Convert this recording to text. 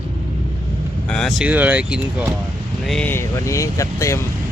หาซื้ออะไรกินก่อน นี่วันนี้จัดเต็ม